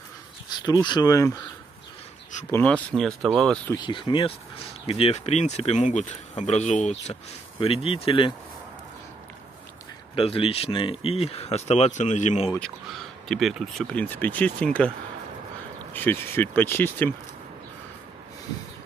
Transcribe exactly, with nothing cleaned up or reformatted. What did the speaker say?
Струшиваем, чтобы у нас не оставалось сухих мест, где в принципе могут образовываться вредители различные и оставаться на зимовочку. Теперь тут все в принципе чистенько. Еще чуть-чуть почистим.